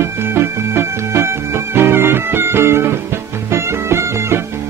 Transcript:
(no speech)